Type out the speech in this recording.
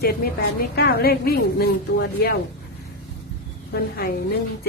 7 มี 8 มี 9 เลขวิ่ง 1 ตัวเดียว เพิ่นให้